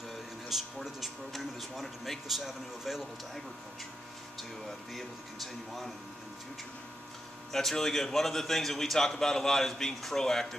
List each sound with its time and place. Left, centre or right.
0.1 s speech: centre
4.4 s speech: centre
7.5 s a man's voice: centre